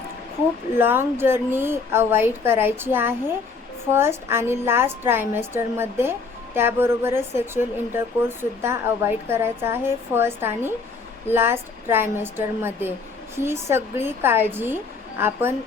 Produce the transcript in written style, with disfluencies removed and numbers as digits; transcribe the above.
खूप long journey avoid करायची आहे फर्स्ट आणि लास्ट ट्रायमेस्टरमध्ये. त्याबरोबरच सेक्शुअल इंटरकोर्ससुद्धा अवॉइड करायचा आहे फर्स्ट आणि लास्ट ट्रायमेस्टरमध्ये. ही सगळी काळजी आपण.